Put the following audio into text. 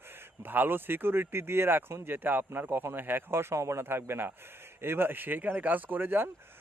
ভালো সিকিউরিটি দিয়ে রাখুন, যেটা আপনার কখনো হ্যাক হওয়ার সম্ভাবনা থাকবে না। এবার সেইখানে কাজ করে যান।